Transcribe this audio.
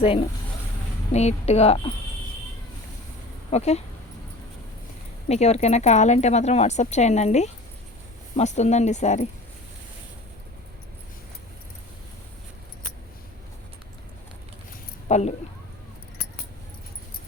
Design నీట్గా. Okay, మీకు ఎవరికైనా కావాలంటే మాత్రం వాట్సాప్ చేయండి అండి. మస్తుందండి శారీ. పళ్ళు.